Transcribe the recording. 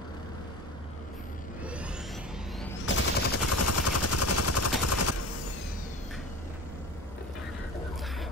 (no speech)